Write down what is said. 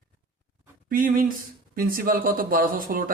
P means principal কত? 1216 টাকা।